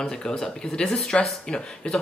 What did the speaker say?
It goes up because it is a stress, you know, there's a